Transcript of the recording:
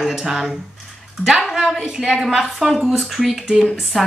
Angetan. Dann habe ich leer gemacht von Goose Creek den Sun.